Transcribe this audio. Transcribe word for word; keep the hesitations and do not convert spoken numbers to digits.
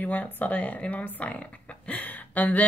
You went to that, you know what I'm saying? And then.